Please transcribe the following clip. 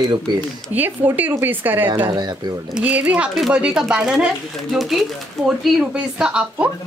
Rupees. ये 40 rupees का रहता है। ये भी हैप्पी बर्थडे का बैनर है जो कि 40 रुपीज का आपको।